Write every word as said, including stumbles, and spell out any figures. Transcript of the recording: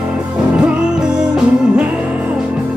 Running around.